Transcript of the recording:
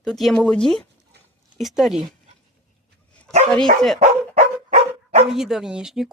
Тут є молоді і старі. Старі — це мої давнішні.